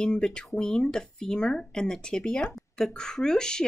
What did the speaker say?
In between the femur and the tibia. The cruciate